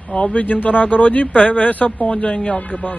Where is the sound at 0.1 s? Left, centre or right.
Left.